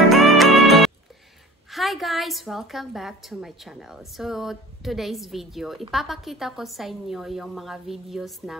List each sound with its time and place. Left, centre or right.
0.1 s music: centre
1.7 s a woman's voice: centre